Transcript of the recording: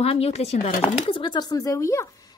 130 درجه. ملي كتبغي ترسم زاوية.